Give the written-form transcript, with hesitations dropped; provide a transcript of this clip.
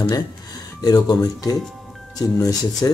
এখানে এরকম একটি চিহ্ন এসেছে।